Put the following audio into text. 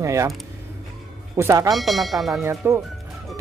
Ya. Usahakan penekanannya tuh.